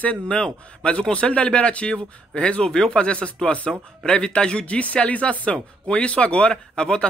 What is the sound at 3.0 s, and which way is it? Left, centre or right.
Speech, left.